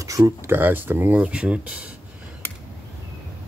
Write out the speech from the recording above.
Truth, guys, the moment of truth.